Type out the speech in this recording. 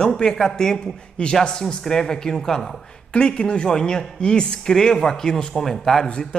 Não perca tempo e já se inscreve aqui no canal. Clique no joinha e escreva aqui nos comentários e